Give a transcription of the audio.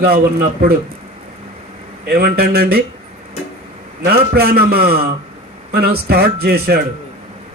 ఉన్నప్పుడు ఏమంటాడండి? నా ప్రాణమా మనం స్టార్ట్ చేశాడు.